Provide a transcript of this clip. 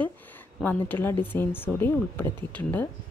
വന്നിട്ടുള്ള ഡിസൈൻസ് കൂടി ഉൾപ്പെടുത്തിയിട്ടുണ്ട്.